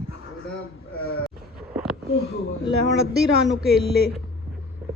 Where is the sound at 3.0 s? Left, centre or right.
Right.